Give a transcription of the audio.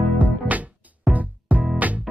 (no speech)